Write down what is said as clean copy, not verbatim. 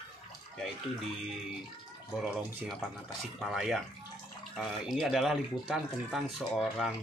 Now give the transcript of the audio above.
Yaitu di Borolong Singaparna, Tasikmalaya. Ini adalah liputan tentang seorang